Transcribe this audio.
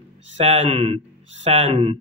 Fen, fen.